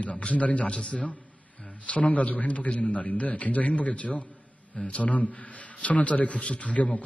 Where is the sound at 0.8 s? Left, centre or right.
Left.